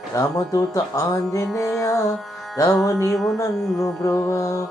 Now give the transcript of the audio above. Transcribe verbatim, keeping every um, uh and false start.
రామదూత ఆంజనేయ రావ నీవు నన్ను బ్రోవ.